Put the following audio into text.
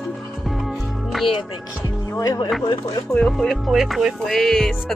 ये देखिए, ओए होए होए होए होए होए होए होए होए।